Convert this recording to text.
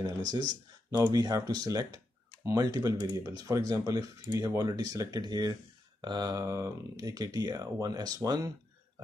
Analysis. Now we have to select multiple variables. For example, if we have already selected here AKT1S1,